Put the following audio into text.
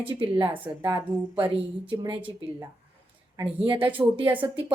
पिल्ला असत, दादू, परी ही चिमण्याची पिल्ला. आणि ही आता छोटी असत ती.